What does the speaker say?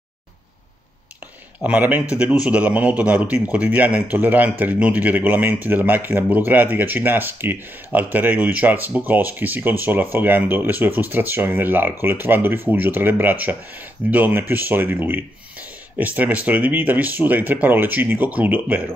Amaramente deluso dalla monotona routine quotidiana, intollerante agli inutili regolamenti della macchina burocratica, Chinaski, alter ego di Charles Bukowski, si consola affogando le sue frustrazioni nell'alcol e trovando rifugio tra le braccia di donne più sole di lui. Estreme storie di vita vissute in tre parole: cinico, crudo, vero.